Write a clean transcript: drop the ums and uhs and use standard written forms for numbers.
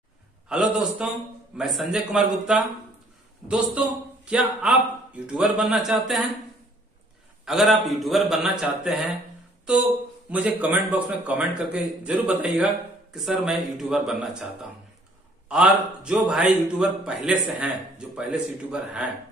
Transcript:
Hello दोस्तों, मैं संजय कुमार गुप्ता। दोस्तों, क्या आप यूट्यूबर बनना चाहते हैं? अगर आप यूट्यूबर बनना चाहते हैं तो मुझे कमेंट बॉक्स में कमेंट करके जरूर बताइएगा कि सर मैं यूट्यूबर बनना चाहता हूं। और जो भाई यूट्यूबर पहले से हैं, जो पहले से यूट्यूबर हैं,